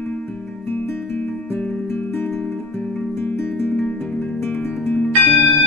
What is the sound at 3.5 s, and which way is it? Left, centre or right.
Music, left.